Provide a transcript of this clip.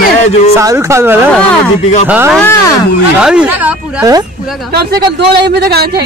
है जो शाहरुख खान वाला, दीपिका। हाँ। पूरा, कम से कम 2 लाइन में तो गाना चाहिए।